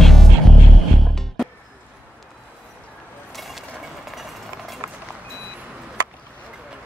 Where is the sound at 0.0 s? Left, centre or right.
Centre.